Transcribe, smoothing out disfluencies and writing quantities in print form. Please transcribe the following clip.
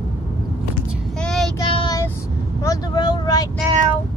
Hey guys, we're on the road right now.